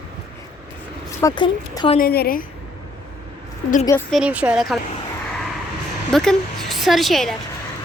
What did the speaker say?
Bakın taneleri. Dur göstereyim şöyle. Bakın sarı şeyler.